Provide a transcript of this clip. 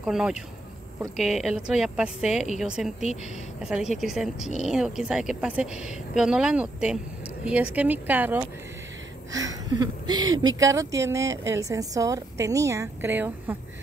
Con hoyo, porque el otro día pasé y yo sentí, hasta le dije a Cristian, chino, quién sabe qué pasé, pero no la noté. Y es que mi carro tiene el sensor, tenía, creo,